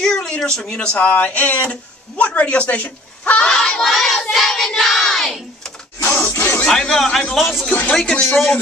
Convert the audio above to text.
Cheerleaders from Eunice High and what radio station? Hot 107.9! I've lost complete control of